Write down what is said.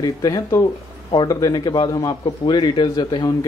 खरीदते हैं तो ऑर्डर देने के बाद हम आपको पूरे डिटेल्स देते हैं उनके।